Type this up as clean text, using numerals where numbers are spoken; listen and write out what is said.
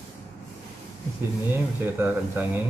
Di sini bisa kita kencangin.